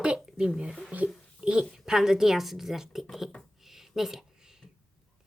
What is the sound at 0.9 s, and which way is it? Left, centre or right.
Speech, right.